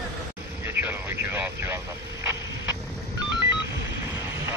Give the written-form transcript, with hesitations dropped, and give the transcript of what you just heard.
Geçiyorum bu 216 civarında.